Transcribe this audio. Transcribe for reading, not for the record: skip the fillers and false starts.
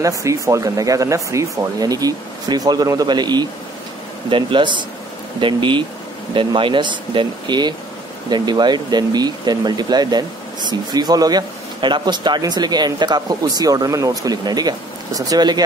Free fall करना है। क्या करना है? फ्री फॉल, यानी कि फ्री फॉल करूंगा तो पहले E, then plus, then D, then minus, then A, then divide, then B, then multiply, then C। Free fall हो गया। एंड आपको स्टार्टिंग से लेकर एंड तक आपको उसी ऑर्डर में नोट्स को लिखना है, ठीक है। तो सबसे पहले क्या